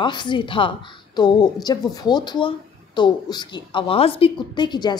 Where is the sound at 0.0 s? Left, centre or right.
Centre.